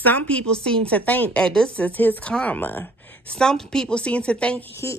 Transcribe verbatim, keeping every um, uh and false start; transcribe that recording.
Some people seem to think that this is his karma. Some people seem to think he